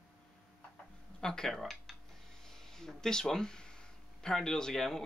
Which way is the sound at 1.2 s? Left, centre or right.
Centre.